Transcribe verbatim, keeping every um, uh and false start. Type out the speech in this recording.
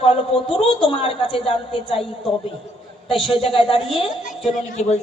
কল্পতরু তোমার কাছে জানতে চাই তবে। তাই সেই জায়গায় দাঁড়িয়ে চলুন কি বলছে।